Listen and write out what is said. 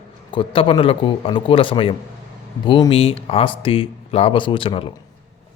కొత్త పనులకు అనుకూల సమయం. భూమి, ఆస్తి లాభ సూచనలు.